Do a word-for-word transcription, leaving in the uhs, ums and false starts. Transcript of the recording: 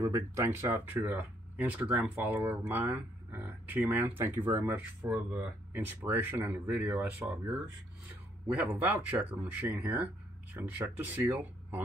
A big thanks out to an Instagram follower of mine, uh, T-Man. Thank you very much for the inspiration and the video I saw of yours. We have a valve checker machine here. It's going to check the seal on.